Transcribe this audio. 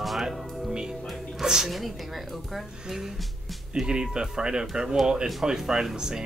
Not meat. Anything, right? Okra, maybe? You could eat the fried okra. Well, it's probably fried in the same.